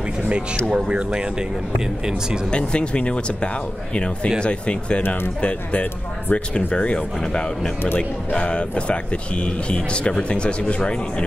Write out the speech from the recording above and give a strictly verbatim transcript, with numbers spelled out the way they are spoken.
We can make sure we are landing in, in, in season one. And things we know it's about, you know, things Yeah. I think that um, that that Rick's been very open about, you know, like uh, the fact that he, he discovered things as he was writing. You know.